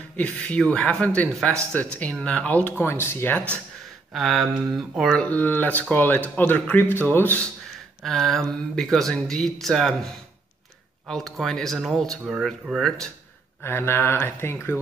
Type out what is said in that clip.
If you haven't invested in altcoins yet, or let's call it other cryptos, because indeed altcoin is an old word, and I think we